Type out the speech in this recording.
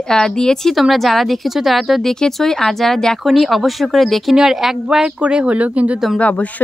দিয়েছি। তোমরা যারা দেখেছো তারা তো দেখেছোই, আর যারা দেখোনি অবশ্যই করে দেখে নিও। আর একবার করে হলেও কিন্তু তোমরা অবশ্যই।